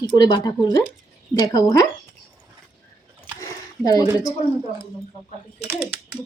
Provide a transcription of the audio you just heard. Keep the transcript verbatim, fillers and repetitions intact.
কী করে বাটা করবে দেখাবো। হ্যাঁ, দাঁড়া, এগুলো।